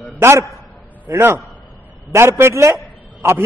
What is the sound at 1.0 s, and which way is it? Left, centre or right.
A man's voice, right.